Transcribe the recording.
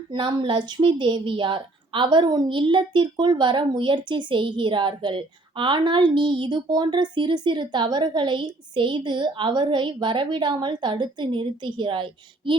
நம் லட்சுமி தேவியார். அவர் உன் இல்லத்திற்குள் வர முயற்சி செய்கிறார்கள். ஆனால் நீ இது போன்ற சிறு சிறு தவறுகளை செய்து அவரை வரவிடாமல் தடுத்து நிறுத்துகிறாய்.